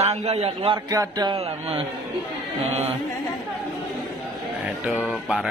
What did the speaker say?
Tangga ya keluarga ada lama. Nah, itu para.